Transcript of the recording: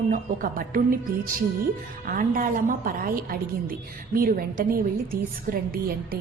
ఉన్న ఒక భటుణ్ణి పిలిచి ఆండాళమ్మ పరాయి అడిగింది. మీరు వెంటనే వెళ్ళి తీసుకురండి అంటే.